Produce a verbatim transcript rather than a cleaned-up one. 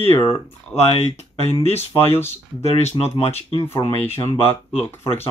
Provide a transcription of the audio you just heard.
Here, like in these files, there is not much information, but look, for example,